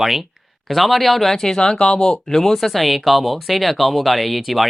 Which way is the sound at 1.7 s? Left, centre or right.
Left.